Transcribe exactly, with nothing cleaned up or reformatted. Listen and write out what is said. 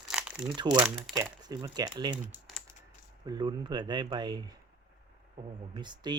ทิ้งทวนนะแกะซื้อมาแกะเล่น ลุ้นเผื่อได้ใบ โอ้โหมิสตี้